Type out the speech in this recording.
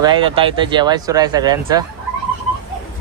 आता इथं जेवायचं सुरू आहे सगळ्यांचं.